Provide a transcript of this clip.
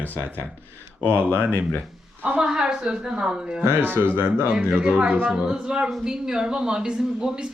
Zaten. O Allah'ın emri. Ama her sözden anlıyor. Her sözden de anlıyor, Evde bir doğru diyorsun. hayvanınız var mı bilmiyorum ama bizim Gomis.